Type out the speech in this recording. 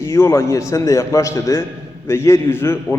İyi olan yer sen de yaklaş dedi ve yeryüzü.